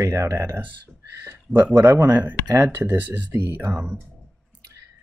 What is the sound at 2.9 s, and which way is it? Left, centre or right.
Speech, right.